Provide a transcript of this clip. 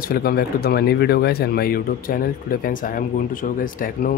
Welcome back to the money video guys and my YouTube channel. Today friends, I am going to show you guys Tecno.